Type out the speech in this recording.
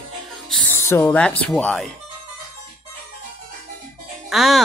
So that's why.